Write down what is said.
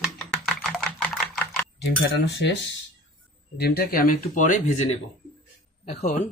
ডিম ফেটানো শেষ। ডিমটাকে আমি একটু পরে ভেজে নেব। এখন।